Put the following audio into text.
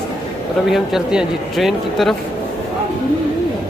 और अभी हम चलते हैं जी ट्रेन की तरफ।